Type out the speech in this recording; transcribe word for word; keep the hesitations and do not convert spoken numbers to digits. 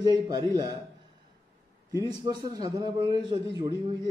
ଯାଇପାରିଲା, ତିରିଶ ବର୍ଷର ସାଧନା ବଳରେ ଯଦି ଯୋଡ଼ି ହୋଇ।